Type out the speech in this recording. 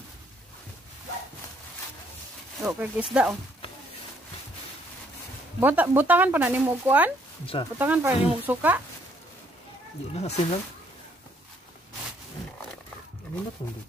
Do kay isda oh. Butangan pa na nimo kuan? Unsa? Butangan pa na nimo suka? Di na, asin lang. Ano na kung